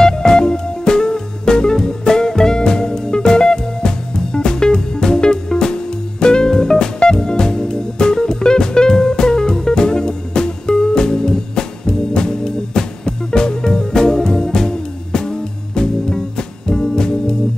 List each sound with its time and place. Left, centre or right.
0.0 s music: left